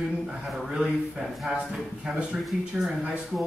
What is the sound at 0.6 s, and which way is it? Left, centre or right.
Speech, centre.